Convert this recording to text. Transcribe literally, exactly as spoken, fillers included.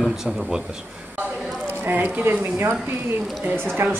Της ανθρωπότητας. Ε, κύριε Σμηνιώτη, ε, σας καλωσορίζω.